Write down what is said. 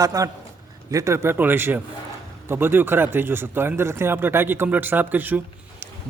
7-8 litre petrol હશે, તો બધું ખરાબ થઈ ગયું છે. તો અંદરથી આપણે ટાંકી કમ્પ્લીટ સાફ કરીશું.